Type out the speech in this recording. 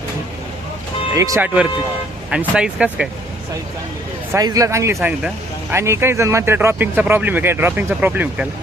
108 वरती. आणि साईज कस काय? साईजला चांगली सांगितलं. आणि काही जण म्हणते ड्रॉपिंगचा प्रॉब्लेम आहे. काय ड्रॉपिंगचा प्रॉब्लेम आहे त्याला?